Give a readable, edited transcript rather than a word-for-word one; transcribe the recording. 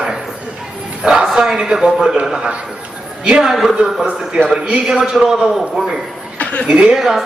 ಹಾಕ್ಬಿಡ್ತೀವಿ, ರಾಸಾಯನಿಕ ಗೊಬ್ಬರಗಳನ್ನ ಹಾಕ್ತೀವಿ. ಏನಾಗ್ಬಿಡ್ತದೆ ಪರಿಸ್ಥಿತಿ ಅಂದ್ರೆ, ಈಗೇನೋ ಚಲೋ ಅದಾವು ಭೂಮಿ, ಇದೇ.